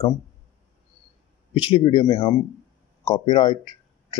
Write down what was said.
पिछली वीडियो में हम कॉपीराइट,